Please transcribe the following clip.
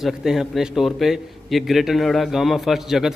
रखते हैं अपने स्टोर पे। ये greater Noida gamma first जगत।